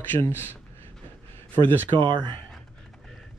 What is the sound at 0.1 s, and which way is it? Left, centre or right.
Speech, left.